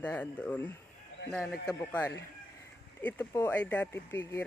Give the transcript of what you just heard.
Doon na nagkabukal. Ito po ay dati piggery.